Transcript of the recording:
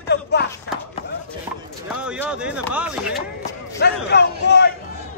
The box out. Yo, they in the volley, man. Let's go, boy.